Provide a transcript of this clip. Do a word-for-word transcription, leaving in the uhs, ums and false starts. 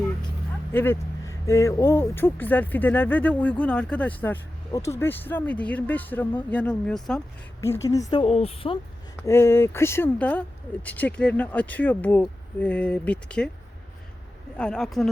Evet, e, o çok güzel fideler ve de uygun arkadaşlar. otuz beş lira mıydı, yirmi beş lira mı yanılmıyorsam, bilginizde olsun. E, kışın da çiçeklerini açıyor bu e, bitki. Yani aklınızda.